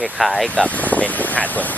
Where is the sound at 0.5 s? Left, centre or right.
Left.